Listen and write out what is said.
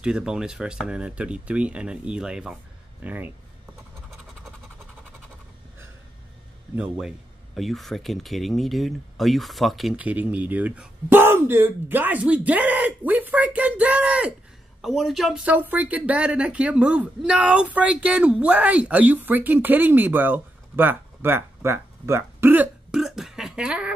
Do the bonus first and then a 33 and an 11. All right. No way. Are you freaking kidding me, dude? Are you fucking kidding me, dude? Boom, dude! Guys, we did it! We freaking did it! I want to jump so freaking bad and I can't move. No freaking way! Are you freaking kidding me, bro? Bah, bah, bah, bah, bruh, bruh.